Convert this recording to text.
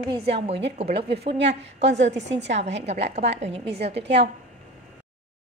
Video mới nhất của blog Việt Food nha. Còn giờ thì xin chào và hẹn gặp lại các bạn ở những video tiếp theo.